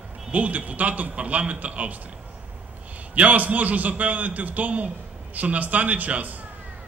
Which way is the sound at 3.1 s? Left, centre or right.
Right.